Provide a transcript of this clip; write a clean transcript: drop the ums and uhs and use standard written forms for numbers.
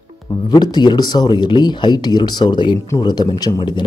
Width 2000 ಇರಲಿ, height 2800 ಅಂತ mention ಮಾಡಿದ್ದೇನೆ.